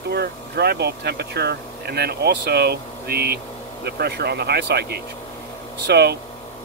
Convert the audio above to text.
Dry bulb temperature, and then also the pressure on the high side gauge. So.